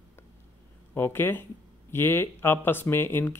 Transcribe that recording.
Okay, ये आपस में।